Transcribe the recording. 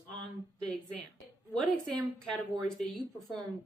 On the exam. What exam categories did you perform?